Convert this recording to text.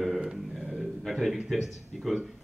academic test, because